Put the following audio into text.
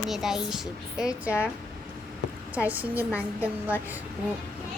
21절 자신이 만든 걸.